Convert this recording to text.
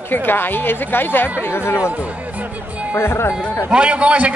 Que cae, ese cae sempre. Ese se levantou. Foi arrastre. Ollo con ese.